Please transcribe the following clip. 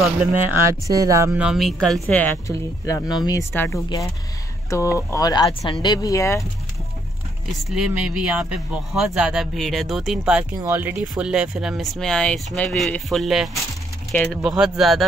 Problem है। आज से रामनवमी, कल से एक्चुअली रामनवमी स्टार्ट हो गया है तो, और आज संडे भी है, इसलिए मैं भी यहाँ पे बहुत ज़्यादा भीड़ है। 2-3 parking already full है, फिर हम इसमें आए, इसमें भी फुल है, बहुत ज़्यादा।